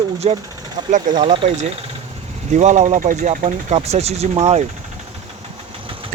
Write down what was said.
उजेड आपला झाला पाहिजे, दिवा लावला पाहिजे. आपण कापसाची जी माळ आहे.